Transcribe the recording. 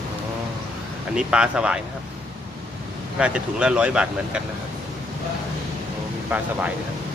อ๋อ อันนี้ปลาสวายนะครับ น่าจะถุงละ100 บาทเหมือนกันนะครับ โอ้มีปลาสวายนะครับ